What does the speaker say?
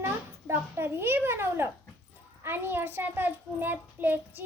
डॉक्टरही बनवलं. आणि अशातच पुण्यात प्लेगची.